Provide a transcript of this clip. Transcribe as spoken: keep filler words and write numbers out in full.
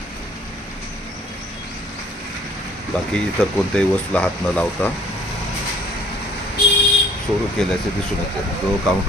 बाकी इतर कोणत्याही वस्तूला हात न लावता सुरू केल्याचे दिसून येते. जो काउंटर.